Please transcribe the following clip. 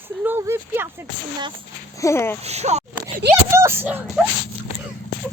Nowy piasek u nas. Jezus!